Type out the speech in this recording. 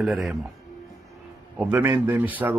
Ovviamente missatu.